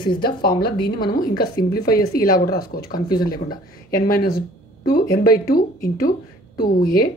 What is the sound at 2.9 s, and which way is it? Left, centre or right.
Speech, centre.